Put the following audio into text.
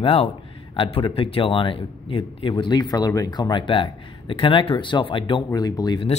Out, I'd put a pigtail on it, it would leave for a little bit and come right back. The connector itself, I don't really believe in. This.